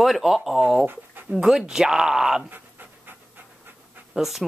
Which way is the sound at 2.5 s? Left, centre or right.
Right.